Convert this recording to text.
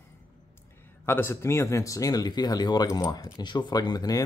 هذا 692 اللي فيها اللي هو رقم 1. نشوف رقم 2.